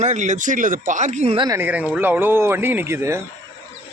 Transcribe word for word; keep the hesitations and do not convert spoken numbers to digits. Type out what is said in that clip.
Left சைடில் அது parking தான் நினைக்கிறேங்க. உள்ள அவ்வளோ வண்டி நிற்கிது.